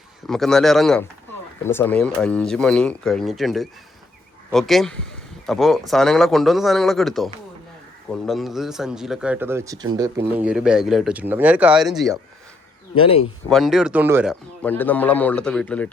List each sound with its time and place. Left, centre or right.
0.3 s speech: centre
8.3 s speech: centre
13.0 s speech: left
13.5 s speech: centre
14.6 s speech: centre